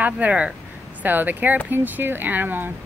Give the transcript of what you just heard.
Catheter. So the Carapincho Animal.